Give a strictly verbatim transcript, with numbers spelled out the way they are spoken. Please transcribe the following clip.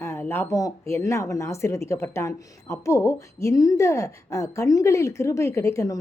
லாபம், என்ன அவன் ஆசீர்வதிக்கப்பட்டான். அப்போது இந்த கண்களில் கிருபை கிடைக்கணும்.